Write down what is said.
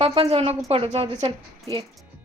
पप्पांजवळ नको पडू, जाऊ दे, चल ये.